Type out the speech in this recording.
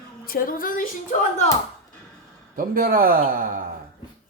재도전을 신청한다. 덤벼라.